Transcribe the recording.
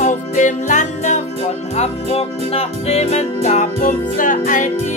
Auf dem Lande von Hamburg nach Bremen, da pumpste ein